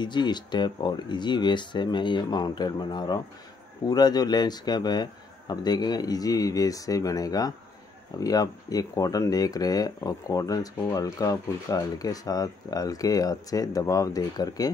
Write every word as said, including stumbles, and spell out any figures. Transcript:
Easy step और easy way से मैं ये माउंटेन बना रहा हूँ। पूरा जो लैंडस्केप है आप देखेंगे इजी वे से बनेगा। अभी आप ये कॉटन देख रहे हैं और कॉटन को हल्का फुल्का हल्के साथ हल्के हाथ से दबाव दे करके।